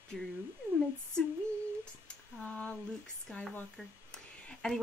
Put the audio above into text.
Drew. Isn't that sweet? Ah, Luke Skywalker. Anyway.